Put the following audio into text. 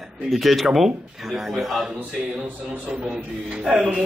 E Kate Kabum? Ficou errado, não sei, eu não sou bom de. É, no